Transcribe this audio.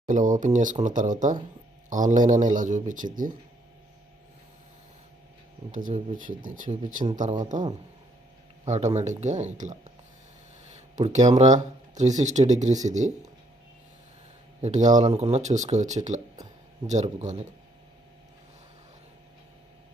ఇలా ఓపెన్ చేసుకున్న తర్వాత ఆన్లైన్ అని ఇలా చూపించిద్ది. ఇంత చూపించిద్ది. చూపించిన తర్వాత ఆటోమేటిక్గా ఇట్లా ఇప్పుడు కెమెరా 360 డిగ్రీస్ ఇది ఎటు కావాలనుకున్నా చూసుకోవచ్చు ఇట్లా జరుపుకొని.